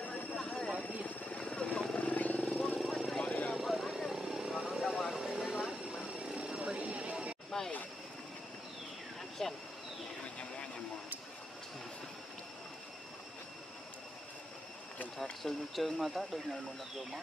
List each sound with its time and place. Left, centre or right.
0.1 s vehicle: left
1.0 s helicopter: left
2.0 s vehicle: left
2.6 s vehicle: centre
3.2 s vehicle: left
3.5 s vehicle: centre
4.8 s vehicle: centre
5.1 s vehicle: centre
6.1 s vehicle: centre
6.8 s a sound: right
7.5 s vehicle: centre
9.4 s speech: centre
15.4 s speech: centre